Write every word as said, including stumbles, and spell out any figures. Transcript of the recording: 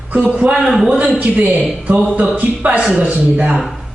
그 구하는 모든 기도에 더욱더 기뻐하신 것입니다.